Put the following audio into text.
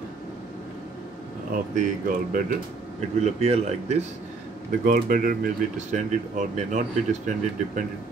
Of the gallbladder. It will appear like this. The gallbladder may be distended or may not be distended depending.